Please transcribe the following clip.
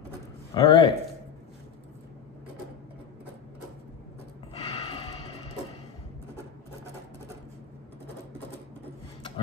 All right.